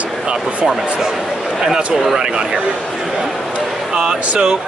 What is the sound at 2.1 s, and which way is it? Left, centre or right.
Speech, right.